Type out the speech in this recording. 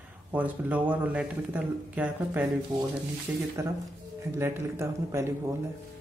और इसमें लोअर और लेटरल की तरफ क्या है, अपना पेल्विक वॉल है, नीचे की तरफ लेटरल की तरफ अपना पेल्विक वॉल है।